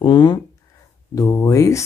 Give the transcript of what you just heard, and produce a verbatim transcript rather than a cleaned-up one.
Um, dois.